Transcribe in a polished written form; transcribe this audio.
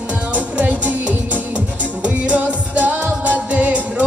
На Україні виростала, де.